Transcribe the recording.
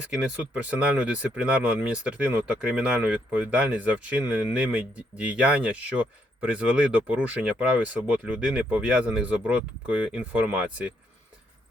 Несуть персональну, дисциплінарну, адміністративну та кримінальну відповідальність за вчинені ними діяння, що призвели до порушення прав і свобод людини, пов'язаних з обробкою інформації.